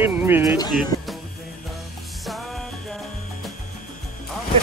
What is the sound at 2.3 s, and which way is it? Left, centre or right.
Music, centre.